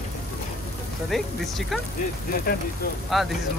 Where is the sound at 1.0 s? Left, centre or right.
Centre.